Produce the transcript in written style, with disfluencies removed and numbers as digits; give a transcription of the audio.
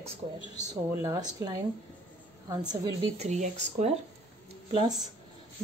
Square. So last line answer will be 3x square plus.